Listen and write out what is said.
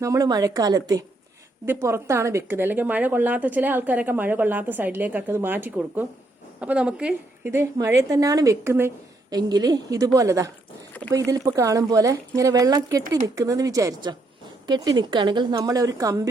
നമ്മൾ മഴക്കാലത്ത് ഇത് പുറത്താണ് വെക്കുന്നത്, അല്ലെങ്കിൽ മഴ കൊള്ളാത്ത ചില ആൾക്കാരൊക്കെ മഴ കൊള്ളാത്ത സൈഡിലേക്കൊക്കെ ഇത് മാറ്റി കൊടുക്കും. അപ്പോൾ നമുക്ക് ഇത് മഴയിൽ തന്നെയാണ് വെക്കുന്നത് എങ്കിൽ ഇതുപോലെതാ. അപ്പോൾ ഇതിലിപ്പോൾ കാണും പോലെ ഇങ്ങനെ വെള്ളം കെട്ടി നിൽക്കുന്നതെന്ന് വിചാരിച്ചോ. കെട്ടി നിൽക്കുകയാണെങ്കിൽ നമ്മളെ ഒരു കമ്പി